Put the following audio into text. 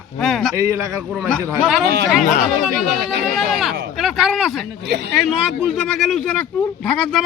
এই এলাকার কোনো মানুষের হয় না। এটার কারণ আছে। এই নবাবগঞ্জ যাবা গেলেও জেরাকপুর, ঢাকার যাবা।